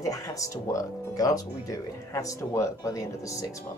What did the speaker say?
It has to work. Regardless of what we do, it has to work by the end of the 6 months.